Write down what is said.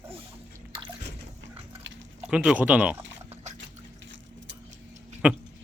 그건 또 왜 거기다 넣어?